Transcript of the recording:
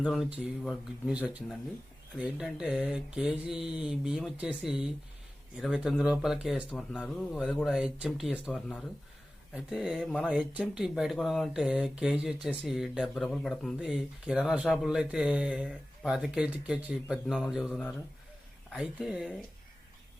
కేంద్రం నుంచి ఒక గుడ్ న్యూస్ వచ్చిందండి. అది ఏంటంటే కేజీ బియ్యం వచ్చేసి 29 రూపాయలకే ఇస్తామంటున్నారు. అది కూడా హెచ్ఎంటీ ఇస్తామంటున్నారు. అయితే మనం హెచ్ఎంటీ బయట కొనాలంటే కేజీ వచ్చేసి 70 రూపాయలు పడుతుంది. కిరాణా షాపుల్లో అయితే 25 కేజీ టిక్కి వచ్చి 1800 చెబుతున్నారు. అయితే.